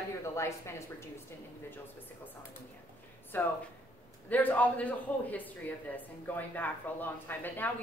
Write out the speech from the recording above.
Or the lifespan is reduced in individuals with sickle cell anemia. So there's a whole history of this and going back for a long time, but now we